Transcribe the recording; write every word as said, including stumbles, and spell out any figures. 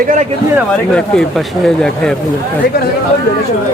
আমরা একটু এই পাশে দেখাই আপনাদের।